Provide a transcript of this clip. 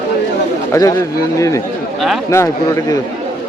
আচ্ছা আচ্ছা, নিয়ে নে। হ্যাঁ? না, পুরোটা দিয়ে দাও।